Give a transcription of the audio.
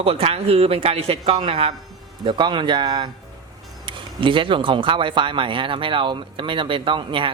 กดค้างคือเป็นการรีเซ็ตกล้องนะครับ เดี๋ยวกล้องมันจะ รีเซ็ตส่วนของค่า Wi-Fi ใหม่ฮะทำให้เราจะไม่จำเป็นต้องเนี่ยฮะ